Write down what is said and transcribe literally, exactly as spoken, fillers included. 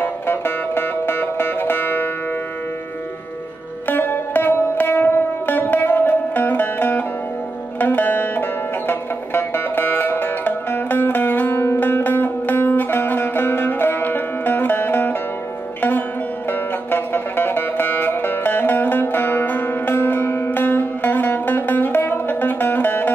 (no speech)